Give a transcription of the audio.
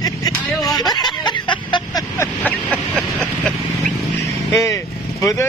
Ayo. Butuh.